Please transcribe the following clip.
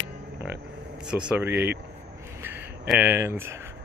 All right, so 78. And